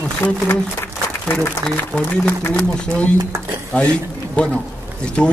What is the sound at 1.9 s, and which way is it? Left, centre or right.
Speech, centre.